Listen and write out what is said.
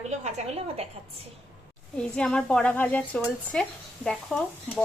এগুলো ভাজা হলে আবার দেখাচ্ছি। এই যে আমার বড়া ভাজা চলছে, দেখো।